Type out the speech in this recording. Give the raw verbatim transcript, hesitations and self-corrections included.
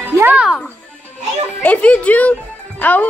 Yeah. If you do, I will.